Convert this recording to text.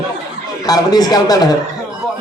కడప తీసుకెళ్తాడు.